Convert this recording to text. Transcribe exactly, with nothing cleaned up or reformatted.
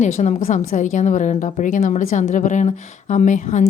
ശേഷം നമുക്ക് സംസാരിക്കാമെന്ന് പറയുന്നുണ്ട്. അപ്പോഴേക്കും നമ്മുടെ ചന്ദ്ര പറയാണ്, അമ്മേ.